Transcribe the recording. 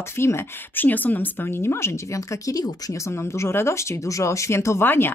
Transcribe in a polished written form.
Załatwimy, przyniosą nam spełnienie marzeń. Dziewiątka kielichów przyniosą nam dużo radości, dużo świętowania.